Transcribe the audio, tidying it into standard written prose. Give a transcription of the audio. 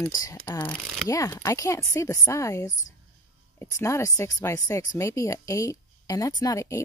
yeah, I can't see the size. It's not a 6 by 6, maybe a 8, and that's not an 8.